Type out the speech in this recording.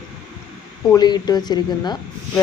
പുളിയിട്ട് വെച്ചിരിക്കുന്ന.